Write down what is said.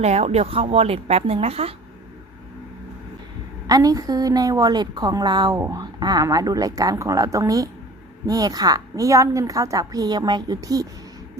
แล้วเดี๋ยวเข้า wallet แป๊บหนึ่งนะคะ อันนี้คือใน wallet ของเรา มาดูรายการของเราตรงนี้ นี่ค่ะ มียอดเงินเข้าจาก PayMax อยู่ที่